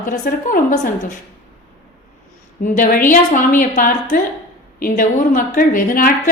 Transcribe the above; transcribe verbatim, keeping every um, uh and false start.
திருநாவுக்கரசருக்கும் ரொம்ப சந்தோஷம். இந்த வழியாக சுவாமியை பார்த்து இந்த ஊர் மக்கள் வெகு நாட்கள்.